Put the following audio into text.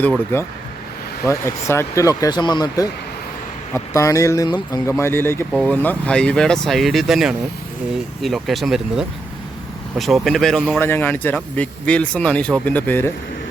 കൊടുക്കുക. അപ്പോൾ exact location വന്നിട്ട് അത്താണിയിൽ നിന്നും അങ്കമാലിയിലേക്ക് പോകുന്ന ഹൈവേയുടെ സൈഡിൽ തന്നെയാണ് ഈ ലൊക്കേഷൻ വരുന്നത്. അപ്പോൾ ഷോപ്പിന്റെ പേരൊന്നും കൂടെ ഞാൻ കാണിച്ചു തരാം. ബിഗ് വീൽസ് എന്നാണ് ഈ ഷോപ്പിന്റെ പേര്.